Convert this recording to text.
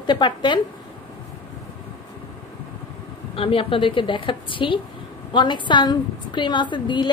পারতেন। আমি আপনাদেরকে দেখাচ্ছি, অনেক সানস্ক্রিন আছে দিলে।